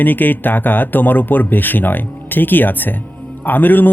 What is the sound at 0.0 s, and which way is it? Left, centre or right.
A man's voice, left.